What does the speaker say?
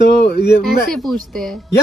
तो ये ऐसे पूछते हैं।